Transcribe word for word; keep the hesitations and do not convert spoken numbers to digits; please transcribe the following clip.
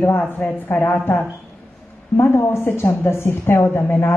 Dva svetska rata, mada osećam da si hteo da me.